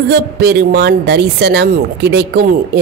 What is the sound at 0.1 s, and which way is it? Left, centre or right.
Speech, right.